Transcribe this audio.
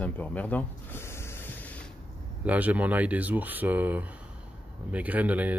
Un peu emmerdant. Là, j'ai mon ail des ours, mes graines de l'année.